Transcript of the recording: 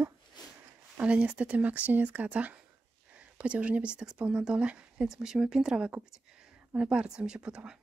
Ale niestety Max się nie zgadza. Powiedział, że nie będzie tak spał na dole, więc musimy piętrowe kupić. Ale bardzo mi się podoba.